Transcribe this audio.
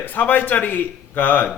4바이트짜리가.